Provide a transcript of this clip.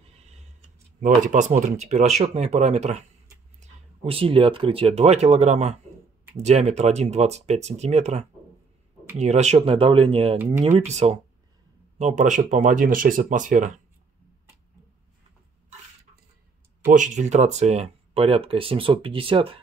Давайте посмотрим теперь расчетные параметры. Усилие открытия 2 килограмма, диаметр 1,25 сантиметра. И расчетное давление не выписал, но по расчету, по-моему, 1,6 атмосферы. Площадь фильтрации порядка 750.